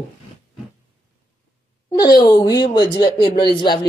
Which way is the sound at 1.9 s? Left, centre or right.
Centre.